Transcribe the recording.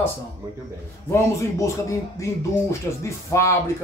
Muito bem. Vamos em busca de indústrias, de fábricas.